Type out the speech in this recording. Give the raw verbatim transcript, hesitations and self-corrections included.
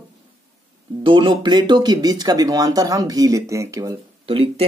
दोनों प्लेटों के बीच का विभवांतर हम भी लेते हैं केवल। तो लिखते